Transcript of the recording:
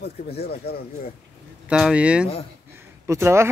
Pues que me cierra la cara aquí. Está bien. Pues trabaja.